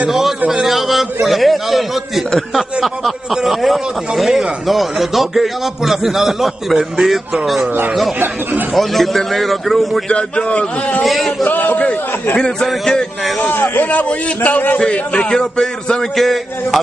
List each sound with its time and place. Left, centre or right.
0.5 s speech: centre
3.4 s speech: centre
8.7 s speech: centre
10.1 s a man's voice: left
11.1 s speech: centre
11.4 s a man's voice: left
12.4 s a man's voice: centre
13.7 s a man's voice: left
14.8 s a man's voice: left
16.2 s speech: centre